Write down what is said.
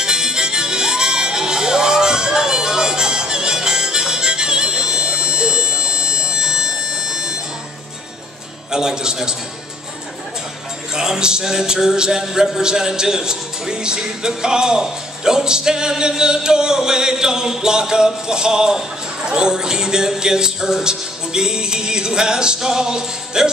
I like this next one. Come, senators and representatives, please heed the call. Don't stand in the doorway, don't block up the hall. For he that gets hurt will be he who has stalled. There's